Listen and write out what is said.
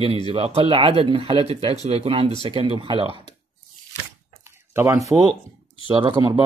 يبقى أقل عدد من حالات التأكسد هيكون عند السكنديوم حالة واحدة. طبعا فوق السؤال رقم